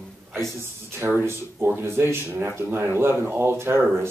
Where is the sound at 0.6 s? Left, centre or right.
Right.